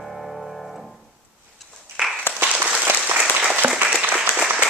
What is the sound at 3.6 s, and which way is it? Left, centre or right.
Applause, right.